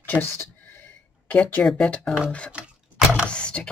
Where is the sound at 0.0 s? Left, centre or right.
Left.